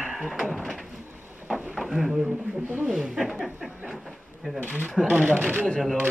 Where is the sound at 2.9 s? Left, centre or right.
Centre.